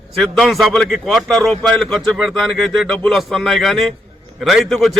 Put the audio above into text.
సిద్ధం సభలకి కోట్ల రూపాయలు ఖర్చు పెడతానికైతే డబ్బులు వస్తున్నాయి, కానీ రైతుకు.